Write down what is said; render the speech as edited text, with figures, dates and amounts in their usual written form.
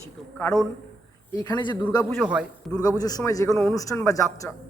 কারণ এইখানে যে দুর্গাপুজো হয়, দুর্গাপুজোর সময় যে কোনো অনুষ্ঠান বা যাত্রা।